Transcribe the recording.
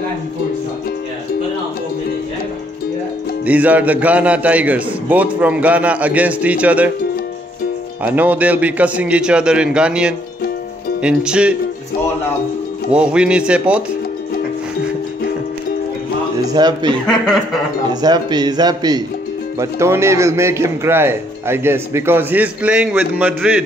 Before we start. Yeah, put it on 4 minutes, yeah? Yeah. These are the Ghana Tigers, both from Ghana against each other. I know they'll be cussing each other in Ghanaian. In Chi. It's all love. Wohwini Sepot. Is happy. Is happy. Is happy. But Tony will make him cry, I guess, because he's playing with Madrid.